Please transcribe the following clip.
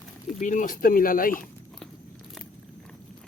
Bill मस्त मिळाला आहे.